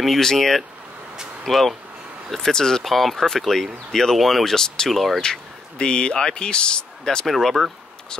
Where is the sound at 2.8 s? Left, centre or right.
Centre.